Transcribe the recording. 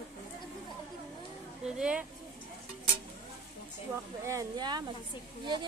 Dede. Wak be·en, ia,